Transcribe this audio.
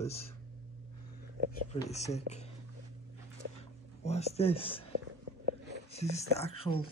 It's pretty sick. What's this? Is this the actual